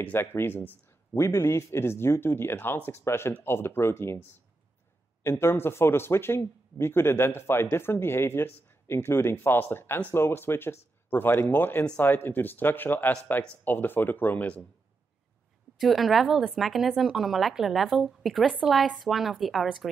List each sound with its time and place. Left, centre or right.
0.0 s speech: left
1.1 s speech: left
15.8 s speech: centre